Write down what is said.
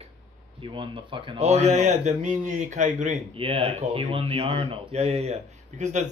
He won the fucking Arnold. Oh yeah, the mini Kai Greene. Yeah, he won the Arnold. Yeah. Because that's